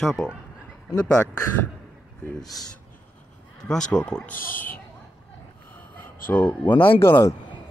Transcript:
Chapel. And the back is the basketball courts. So when I'm gonna